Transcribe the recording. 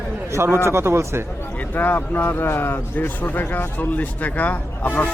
সর্বোচ্চ কত বলছে? এটা আপনার 150 টাকা, 40 টাকা আপনার।